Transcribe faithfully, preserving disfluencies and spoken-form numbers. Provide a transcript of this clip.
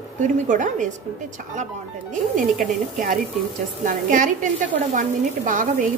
తురిమి కూడా వేసుకుంటే చాలా బాగుంటుంది. నేను ఇక్కడ నేను క్యారెట్ యూజ్ చేస్తున్నాను. క్యారెట్ అంతా కూడా వన్ మినిట్ బాగా వేగి.